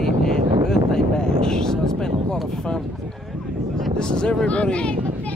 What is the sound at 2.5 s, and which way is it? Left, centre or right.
Speech, centre.